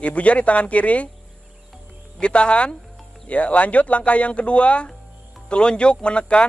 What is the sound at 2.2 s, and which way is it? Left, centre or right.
Speech, left.